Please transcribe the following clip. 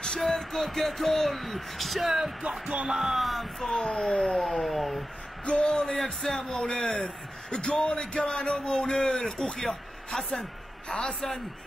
شێرکۆ کێکۆل، شێرکۆ کۆڵانسۆ، گۆڵی یەکسان بۆ هەولێر، گۆڵی گەڕانەوە بۆ هەولێر. قوقیە حەسەن، حەسەن.